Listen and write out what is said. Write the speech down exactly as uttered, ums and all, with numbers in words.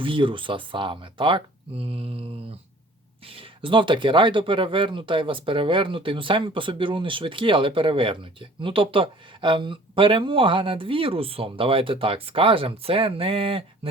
Віруса саме, так? Знов таки, райдо перевернута, Айвас перевернутий. Ну, самі по собі руни швидкі, але перевернуті. Ну, тобто, ем, перемога над вірусом, давайте так скажемо, це не, не.